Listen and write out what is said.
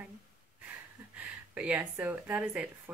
But yeah, so that is it for